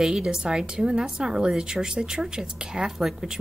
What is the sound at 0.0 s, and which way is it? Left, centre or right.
A woman's voice, centre.